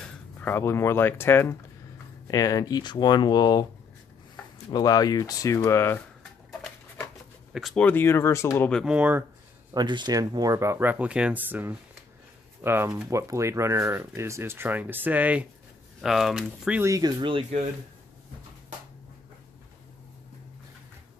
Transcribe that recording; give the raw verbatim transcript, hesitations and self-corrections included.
Probably more like ten, and each one will allow you to uh, explore the universe a little bit more, understand more about replicants and um, what Blade Runner is, is trying to say. Um, Free League is really good.